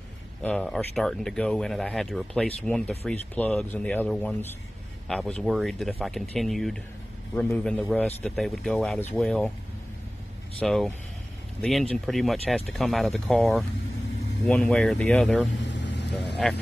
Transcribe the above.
are starting to go in it. I had to replace one of the freeze plugs, and the other ones, I was worried that if I continued removing the rust that they would go out as well. So the engine pretty much has to come out of the car one way or the other. After